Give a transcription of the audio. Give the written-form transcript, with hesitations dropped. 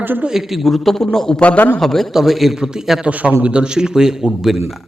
জন্য একটি গুরুত্বপূর্ণ উপাদান হবে, তবে এর প্রতি এত সংবেদনশীল হয়ে উঠবেন না।